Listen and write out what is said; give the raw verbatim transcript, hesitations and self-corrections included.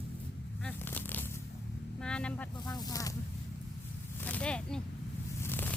อ่ะ มานำผัดบะพังความ ผัดแดดนี่